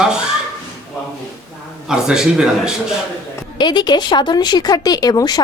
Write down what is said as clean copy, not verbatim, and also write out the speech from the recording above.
আর শিল্পী রানী বিশ্বাস। এদিকে সাধারণ শিক্ষার্থী এবং